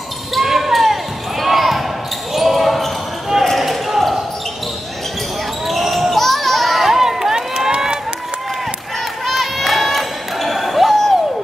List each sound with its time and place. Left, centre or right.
0.3 s basketball bounce: centre
5.7 s basketball bounce: centre
6.9 s run: centre
9.2 s a sound: centre